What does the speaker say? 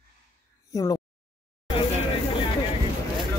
ये हम लोग।